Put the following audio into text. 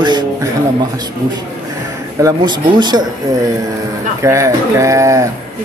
La amuse-bouche. La amuse-bouche, che è.